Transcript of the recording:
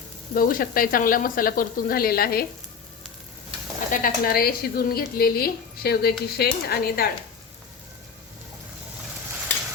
बघू शकताय, चांगला मसाला परतून झालेला आहे. आता टाकणार आहे शिजून घेतलेली शेवग्याची शेंग आणि डाळ.